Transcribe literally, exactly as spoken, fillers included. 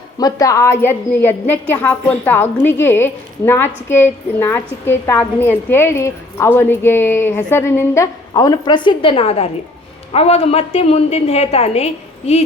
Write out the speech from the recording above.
ಮತ್ತು ಆ ಯಜ್ಞ ಯಜ್ಞಕ್ಕೆ ಹಾಕುವಂಥ ಅಗ್ನಿಗೆ ನಾಚಿಕೆ ನಾಚಿಕೇತಾಗ್ನಿ ಅಂಥೇಳಿ ಅವನಿಗೆ ಹೆಸರಿನಿಂದ ಅವನು ಪ್ರಸಿದ್ಧನಾದ ರೀ. ಆವಾಗ ಮತ್ತೆ ಮುಂದಿಂದ ಹೇಳ್ತಾನೆ ಈ.